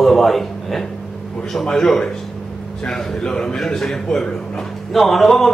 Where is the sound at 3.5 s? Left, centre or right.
Centre.